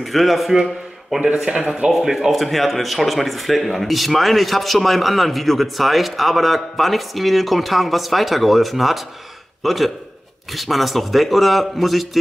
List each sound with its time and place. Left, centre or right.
0.0 s speech: centre
1.2 s speech: centre
1.9 s a man's voice: centre